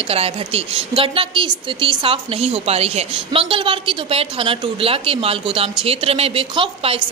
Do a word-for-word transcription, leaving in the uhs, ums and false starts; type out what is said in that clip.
कराया भर्ती। घटना की स्थिति साफ नहीं हो पा रही है। मंगलवार की दोपहर थाना टूडला के माल गोदाम क्षेत्र में बेखौफ बाइक।